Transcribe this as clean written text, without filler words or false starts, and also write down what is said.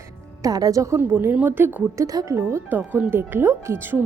তারা যখন বনের মধ্যে ঘুরতে থাকলো তখন দেখলো কিছু।